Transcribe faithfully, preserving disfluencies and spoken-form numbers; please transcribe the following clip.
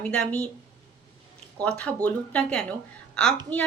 দামি কথা বলুক না কেন, আপনি।